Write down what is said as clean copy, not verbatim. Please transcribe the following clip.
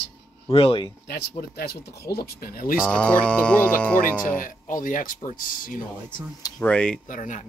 Really? That's what the holdup's been. At least according the world, according to all the experts, you know, right, that are not.